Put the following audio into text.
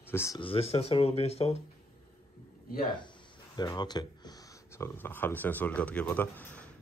This sensor will be installed? Yeah. Yeah, okay. So ახალი სენსორი დადგება და.